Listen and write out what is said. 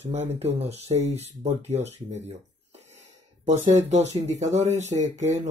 Aproximadamente unos 6 voltios y medio. Posee dos indicadores que